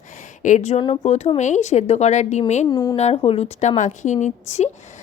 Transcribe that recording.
এর জন্য প্রথমেই সেদ্ধ করা ডিমে নুন আর হলুদটা মাখিয়ে নিচ্ছি।